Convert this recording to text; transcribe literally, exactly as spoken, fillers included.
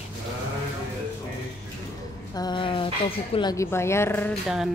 Uh, Tofuku lagi bayar dan.